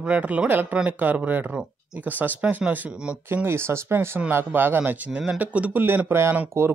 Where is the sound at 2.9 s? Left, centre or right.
Centre.